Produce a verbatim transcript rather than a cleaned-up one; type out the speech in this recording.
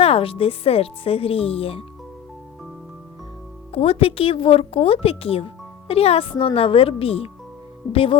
Завжди серце гріє. Котиків-воркотиків рясно на вербі. Диво.